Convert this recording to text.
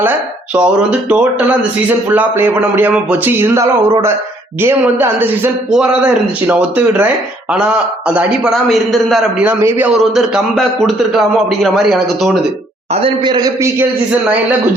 So அவர் வந்து டோட்டலாக அந்த சீசன் ஃபுல்லாக ப்ளே பண்ண முடியாமல் போச்சு. இருந்தாலும் அவரோட கேம் வந்து அந்த சீசன் புவராக தான் இருந்துச்சு, நான் ஒத்து விடுறேன். ஆனால் அந்த அடிபடாமல் இருந்திருந்தார் அப்படின்னா மேபி அவர் வந்து ஒரு கம்பேக் கொடுத்துருக்கலாமோ அப்படிங்கிற மாதிரி எனக்கு தோணுது. அதன் பிறகு PKL season 9ல.